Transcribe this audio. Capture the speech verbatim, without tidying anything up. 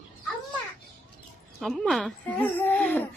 ಅಮ್ಮ.